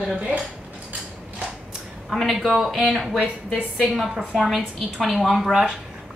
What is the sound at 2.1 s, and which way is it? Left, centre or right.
A woman's voice, centre.